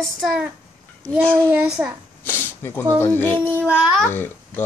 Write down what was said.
さん、八百屋さん。ね、こんな感じで、コンビニは、